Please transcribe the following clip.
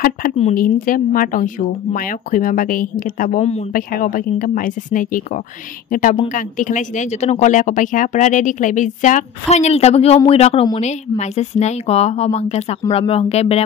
Phat phat muni hinse ma tongsio maya khoima bagui hingke tabuk mun paikha obo hingke mai chasinai tei ko hingke tabuk hingke ang tikhlai sinai jotono kolai paikha pura ready khlai baijak. Finally tabuk o mui rok muni mai chasinai ko omo hingke chakumra hingke.